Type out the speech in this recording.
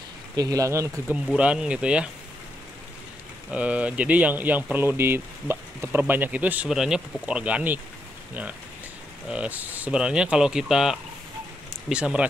Kehilangan kegemburan gitu ya. Jadi yang perlu diperbanyak itu sebenarnya pupuk organik. Nah, sebenarnya kalau kita bisa